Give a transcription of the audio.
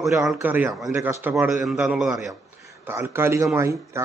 ഒരാൾക്കറിയാം അതിന്റെ കഷ്ടപ്പാട് എന്താണെന്നുള്ളത് അറിയാം. താൽക്കാലികമായി.